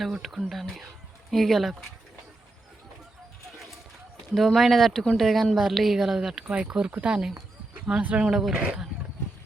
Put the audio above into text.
కుట్టుకుంటాను ఈగలకు. దోమైన తట్టుకుంటుంది కానీ బర్రెలు ఈగలకు తట్టుకో. అవి కొరుకుతాను, మనుషులను కూడా కొరుకుతాను.